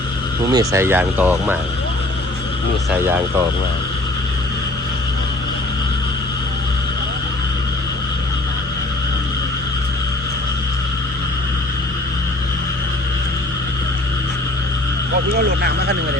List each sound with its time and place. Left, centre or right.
0.5 s speech: centre
15.1 s speech: right